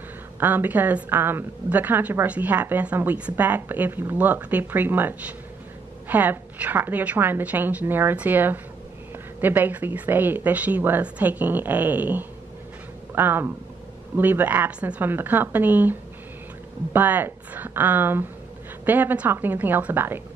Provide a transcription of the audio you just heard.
Because the controversy happened some weeks back, but if you look, they pretty much have they're trying to change the narrative. They basically say that she was taking a leave of absence from the company, but they haven't talked anything else about it.